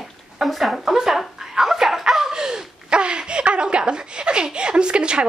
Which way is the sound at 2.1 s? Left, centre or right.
Centre.